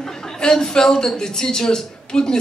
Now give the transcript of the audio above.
And felt that the teachers put me